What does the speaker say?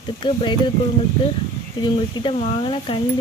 ப்ரைடலுக்கு உங்களுக்கு இது உங்கள்கிட்ட வாங்கினா.